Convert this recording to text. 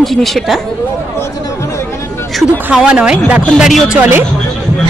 জিনিস এটা, শুধু খাওয়া নয়, দেখনদারিও চলে।